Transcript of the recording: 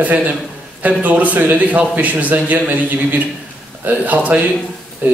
Efendim hep doğru söyledik, halk peşimizden gelmedi gibi bir hatayı.